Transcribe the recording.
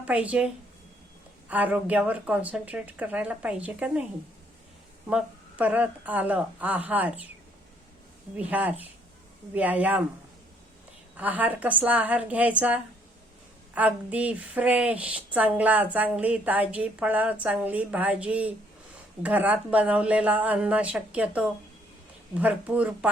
पाहिजे? आरोग्यावर कॉन्सन्ट्रेट करायला पाहिजे का नाही? मग परत आलं आहार, विहार, व्यायाम. आहार, कसला आहार घ्यायचा? अगदी फ्रेश, चांगला, चांगली ताजी फळं, चांगली भाजी, घरात बनवलेला अन्न, शक्यतो भरपूर.